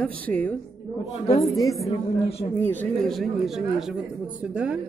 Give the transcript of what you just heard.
В шею. Вот сюда, вот здесь. Либо ниже. Ниже, ниже, ниже, ниже. Вот сюда.